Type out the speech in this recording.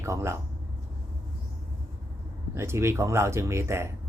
ของเรา ชีวิตของเราจึงมีแต่